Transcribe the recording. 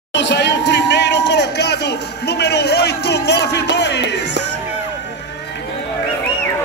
Aí o primeiro colocado, número 892.